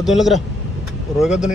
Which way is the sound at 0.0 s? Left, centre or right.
Centre.